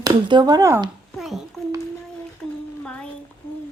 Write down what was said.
খুলতেও পারো?